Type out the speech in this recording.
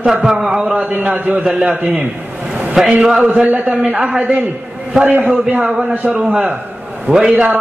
تتبعوا عورات الناس وزلاتهم، فإن رأوا زلة من أحد فرحوا بها ونشروها، وإذا.